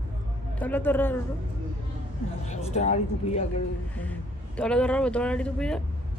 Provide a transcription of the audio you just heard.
Está hablando raro, ¿no? Está la nariz tupida que... Está hablando raro, porque toda la nariz tupida.